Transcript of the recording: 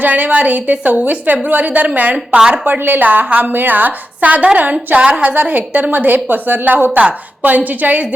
जानेवारी ते 26 फेब्रुवारी दरम्यान पार पडलेला हा मेळा साधारण 4000 हेक्टर मध्ये पसरला होता. 45.